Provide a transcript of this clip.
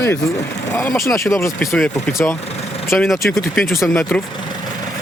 Nic, ale maszyna się dobrze spisuje póki co. Przynajmniej na odcinku tych 500 metrów.